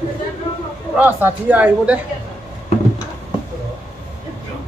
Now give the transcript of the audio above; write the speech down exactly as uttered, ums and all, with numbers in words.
পুৰা ষাঠি আহিব দে।